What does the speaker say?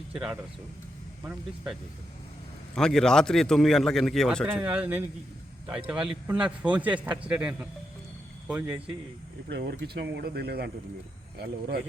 ఇచ్చిన ఆర్డర్స్ మనం డిస్పాచ్ చేసాం. ఈ రాత్రి 9 గంటలకు ఎందుకు ఇవ్వాల్సి వచ్చింది? రాత్రి కాదు, నేను అయితే వాళ్ళు ఇప్పుడు నాకు ఫోన్ చేస్తే వచ్చిన, నేను ఫోన్ చేసి. ఇప్పుడు ఎవరికి ఇచ్చినామో కూడా తెలియదు అంటారు మీరు. వాళ్ళు ఎవరో.